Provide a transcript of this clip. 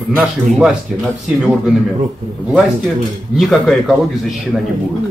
Нашей власти, над всеми органами власти никакая экология защищена не будет.